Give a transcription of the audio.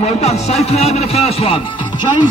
Well done, safely over the first one. James.